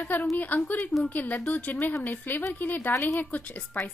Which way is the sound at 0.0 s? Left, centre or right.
Left.